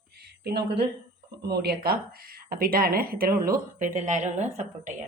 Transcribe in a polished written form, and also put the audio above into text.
പിന്നെ നമുക്കിത് മൂടി വെക്കാം. അപ്പോൾ ഇതാണ്, ഇത്രേ ഉള്ളൂ. അപ്പോൾ ഇതെല്ലാവരും ഒന്ന് സപ്പോർട്ട് ചെയ്യാം.